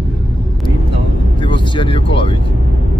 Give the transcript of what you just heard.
Vím, no. Ty ostříhaný dokola, viď?